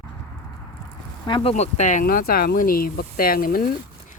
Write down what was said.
มาเบิ่งบักแตงเนาะจ้ามื้อนี้บักแตงเนี่ยมัน